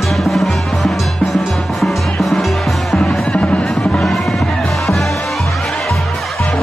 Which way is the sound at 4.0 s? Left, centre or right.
Centre.